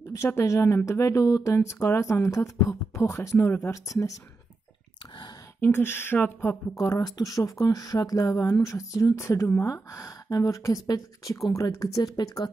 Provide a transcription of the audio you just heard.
Շատ էժան եմ տվել ու տենց կարաս անընդհատ փոխես, նորը վերցնես։ Ինքը շատ փափուկ է, ռաստուշովկան շատ լավ է անում, շատ սիրուն ցրում է, այն որ քեզ պետք չի կոնկրետ գծեր, պետք է։